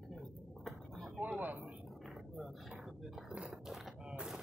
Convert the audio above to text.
Number 4 what?